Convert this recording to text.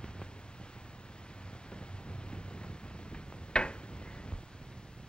(no speech)